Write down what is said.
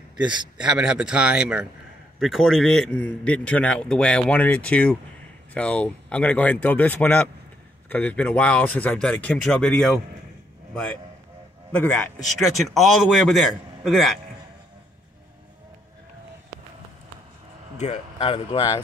Just haven't had the time or recorded it and didn't turn out the way I wanted it to. So I'm gonna go ahead and throw this one up because it's been a while since I've done a chemtrail video. But look at that, it's stretching all the way over there. Look at that. Get out of the glass.